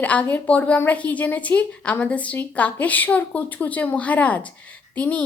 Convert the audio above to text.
আগের পর্বে আমরা কি জেনেছি? আমাদের শ্রী কাকেশ্বর কুচকুচে মহারাজ তিনি